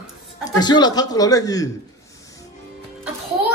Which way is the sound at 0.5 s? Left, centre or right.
Centre.